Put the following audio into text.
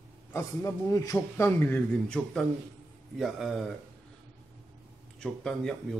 Aslında bunu çoktan bilirdim. Çoktan yapmıyor.